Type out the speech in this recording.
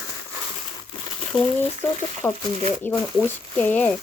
종이 소주컵인데 이건 50개에.